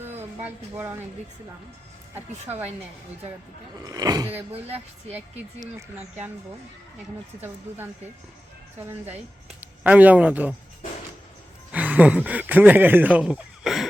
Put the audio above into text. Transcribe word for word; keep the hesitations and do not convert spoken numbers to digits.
বালতি বড় অনেক দেখছিলাম আর কি, সবাই নেয় ওই জায়গা থেকে। ওই জায়গায় বলে আসছি এক কেজির মতন আর কি আনবো। এখন হচ্ছে যাবো দুধ আনতে, চলেন যাই। আমি যাবো না তো, তুমি একাই যাও।